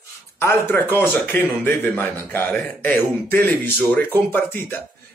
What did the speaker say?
Altra cosa che non deve mai mancare è un televisore con partita.